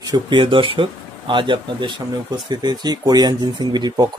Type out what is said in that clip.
সুপ্রিয় দর্শক, আজ আপনাদের সামনে উপস্থিত হয়েছি কোরিয়ান জিনসিং বিডির পক্ষ।